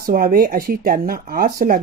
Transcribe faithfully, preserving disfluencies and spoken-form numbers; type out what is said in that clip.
व्हावे अशी त्यांना आस लागली.